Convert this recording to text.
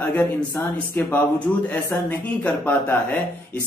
अगर इंसान इसके बावजूद ऐसा नहीं कर पाता है, इस